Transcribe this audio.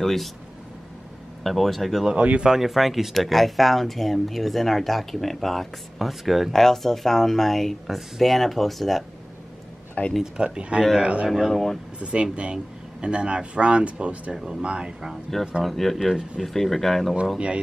At least I've always had good luck. Oh, you found your Frankie sticker. I found him. He was in our document box. Oh, that's good. I also found my Vanna poster that I need to put behind our other one. The other one. It's the same thing. And then our Franz poster. Well, my Franz. Your Franz, your favorite guy in the world. Yeah.